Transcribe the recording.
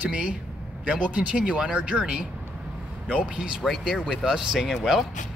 To me, then we'll continue on our journey. Nope, he's right there with us saying, well,